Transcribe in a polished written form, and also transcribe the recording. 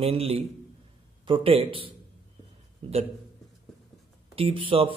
Mainly protects the tips of